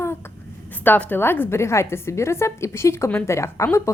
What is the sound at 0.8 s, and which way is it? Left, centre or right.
A woman's voice, left.